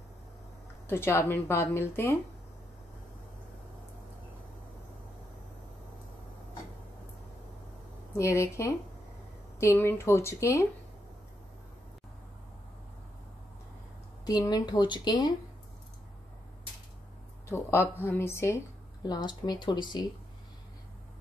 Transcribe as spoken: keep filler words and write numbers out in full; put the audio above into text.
तो चार मिनट बाद मिलते हैं। ये देखें, तीन मिनट हो चुके हैं, तीन मिनट हो चुके हैं। तो अब हम इसे लास्ट में थोड़ी सी।